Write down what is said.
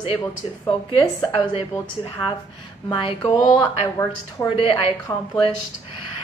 Able to focus, I was able to have my goal, I worked toward it, I accomplished.